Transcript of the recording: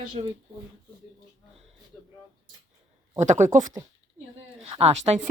Бежевий колір туди можна підобрати. Отакої кофти? Ні, не А, штанці.